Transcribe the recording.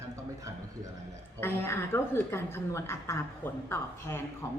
ท่านต้องไม่ทันก็คืออะไรแหละเพราะว่า IRR ก็คือการคำนวณอัตราผลตอบแทนของ